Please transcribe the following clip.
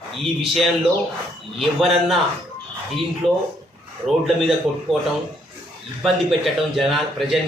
ఈ విషయంలో ఎవరన్నా దీంట్లో రోడ్ల మీద కొట్టుకోవటం, ఇబ్బంది పెట్టడం ప్రజల్ని.